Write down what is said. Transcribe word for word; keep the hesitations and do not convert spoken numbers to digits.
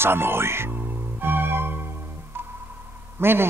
Sanoi. Mene.